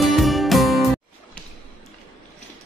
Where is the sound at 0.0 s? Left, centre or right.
Centre.